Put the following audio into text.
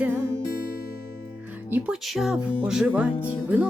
І почав оживать вино.